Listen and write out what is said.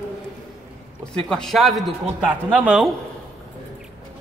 Você com a chave do contato na mão.